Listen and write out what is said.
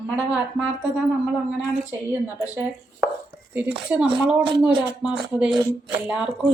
നമ്മുടെ ആത്മാർത്ഥത നമ്മളങ്ങനെയാണ് ചെയ്യുന്നത്. പക്ഷേ തിരിച്ച് നമ്മളോടൊന്നും ഒരു ആത്മാർത്ഥതയും എല്ലാവർക്കും.